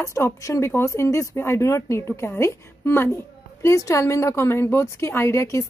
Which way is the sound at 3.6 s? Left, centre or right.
Left.